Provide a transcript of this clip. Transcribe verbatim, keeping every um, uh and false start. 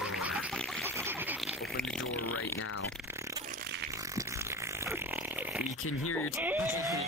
Open the door right now. We can hear your.